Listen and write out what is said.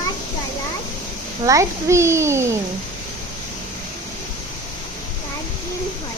Light green.